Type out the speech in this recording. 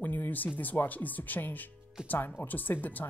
When you receive this watch is to change the time or to set the time.